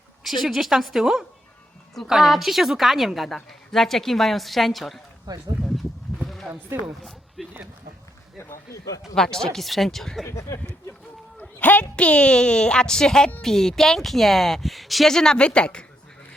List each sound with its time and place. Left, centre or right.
0.4 s a woman's voice: centre
5.5 s a sound: centre
6.7 s speech: right
7.4 s speech: centre
8.4 s speech: left
9.1 s a woman's voice: centre
10.2 s speech: left
11.6 s a woman's voice: left